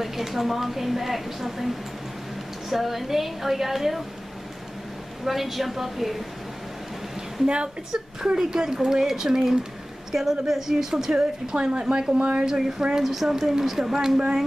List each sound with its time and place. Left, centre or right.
0.0 s a woman's voice: centre
2.7 s a woman's voice: centre
5.2 s a woman's voice: centre
7.4 s a woman's voice: right
8.4 s a woman's voice: centre
11.5 s speech: right
13.0 s a woman's voice: centre
13.9 s speech: right